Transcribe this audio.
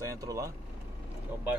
Centro lá, que é o bairro.